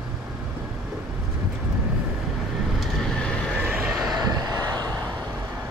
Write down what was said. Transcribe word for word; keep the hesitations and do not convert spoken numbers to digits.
(no speech)